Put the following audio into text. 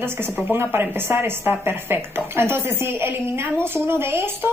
Que se proponga para empezar está perfecto. Entonces, si eliminamos uno de estos,